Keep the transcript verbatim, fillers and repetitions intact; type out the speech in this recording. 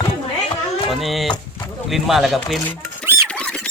ตอนนี้กลิ่นมาแล้วครับกลิ่น